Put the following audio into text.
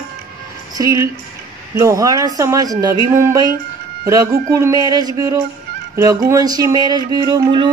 Shri Lohana Samaj Navi Mumbai, Raghukul marriage bureau, Raghuvanshi marriage bureau Mulund.